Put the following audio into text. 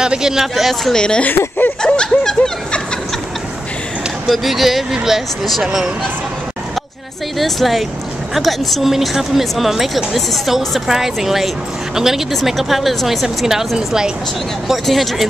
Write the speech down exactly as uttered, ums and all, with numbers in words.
I'll be getting off the escalator. But be good, be blessed, and shalom. Oh, can I say this? Like, I've gotten so many compliments on my makeup. This is so surprising. Like, I'm gonna get this makeup palette. It's only seventeen dollars and it's like fourteen hundred.